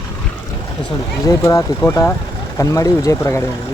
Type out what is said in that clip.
ನೋಡಿ, ವಿಜಯಪುರ, ತಿಕೋಟ, ಕನ್ಮಡಿ, ವಿಜಯಪುರ ಗಾಡಿ.